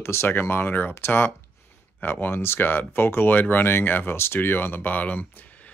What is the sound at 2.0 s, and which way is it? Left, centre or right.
Speech, left.